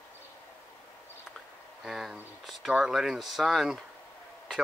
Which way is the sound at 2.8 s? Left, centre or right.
Centre.